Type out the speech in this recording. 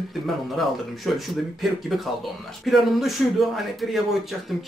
Ben onları aldırdım. Şöyle şurada bir peruk gibi kaldı onlar. Planım da şuydu. Hani griye boyatacaktım.